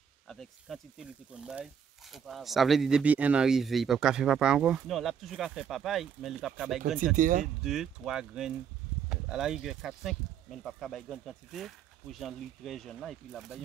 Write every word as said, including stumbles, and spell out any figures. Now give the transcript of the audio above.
Avèk kantite li te konn bay oparavan. Sa vle di depi en an rive, li pap ka fè papay ankò? Non, l ap toujou ka fè papay, men li pap ka bay grann kantite, deux, trois grenn, a la rigueur quatre, cinq, men li pap ka bay grann kantite pou jan li trè jèn la, epi l ap bay.